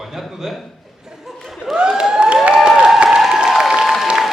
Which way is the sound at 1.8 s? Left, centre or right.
Right.